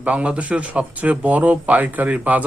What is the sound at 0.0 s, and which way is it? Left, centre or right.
Speech, right.